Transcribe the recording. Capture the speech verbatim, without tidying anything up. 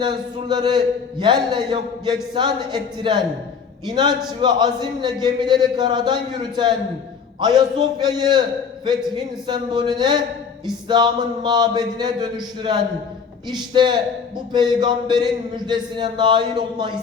Surları yerle yeksan ettiren, inanç ve azimle gemileri karadan yürüten, Ayasofya'yı fethin sembolüne, İslam'ın mabedine dönüştüren, işte bu peygamberin müjdesine nail olma.